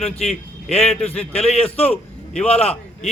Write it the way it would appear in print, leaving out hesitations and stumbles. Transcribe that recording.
నుంచి ఏఐటీసీ తెలియజేస్తూ ఇవాళ.